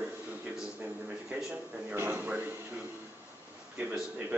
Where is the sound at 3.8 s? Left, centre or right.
Right.